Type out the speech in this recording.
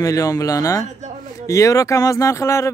Million bilan, ha? Yevro KAMAZ narxlari.